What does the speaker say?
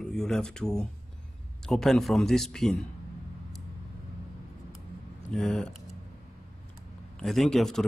You'll have to open from this pin. I think you have to.